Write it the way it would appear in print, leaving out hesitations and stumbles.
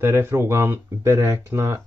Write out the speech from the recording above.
Där är frågan beräkna